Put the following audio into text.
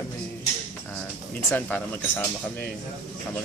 Kami. Minsan para magkasama kami habang